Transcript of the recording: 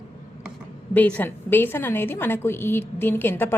బేసన్ అనేది మనకు దీనికి ఎంత